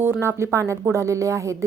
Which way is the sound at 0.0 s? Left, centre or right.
Right.